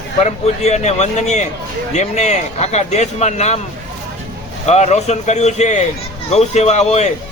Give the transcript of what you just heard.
પરમ પૂજ્ય અને વંદનીય, જેમને આખા દેશમાં નામ રોશન કર્યું છે, ગૌ સેવા હોય.